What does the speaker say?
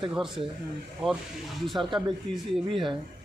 घर से। और दूसरा का व्यक्ति ये भी है।